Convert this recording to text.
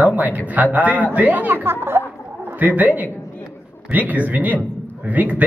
В майке. А ты Деник? Ты Деник? Вик, извини. Вик.